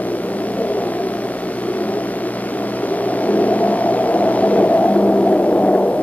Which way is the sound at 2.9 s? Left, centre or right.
Left.